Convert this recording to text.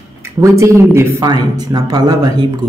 Wetin him dey find na palava him go.